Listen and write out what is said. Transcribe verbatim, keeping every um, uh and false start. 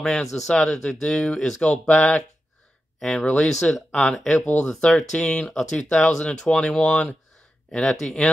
Man's decided to do is go back and release it on April the thirteenth of two thousand twenty-one. And at the end